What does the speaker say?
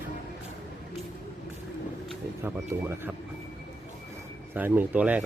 นี่เข้าประตูมาแล้วครับ ซ้ายมือตัวแรก